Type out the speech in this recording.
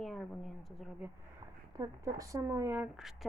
Albo nie wiem, co zrobię. Tak samo jak.